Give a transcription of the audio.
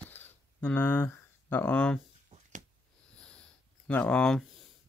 No, that one. That one.